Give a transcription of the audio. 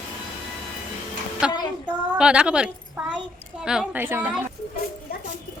పో, దాకా పోరు. 5 5 7.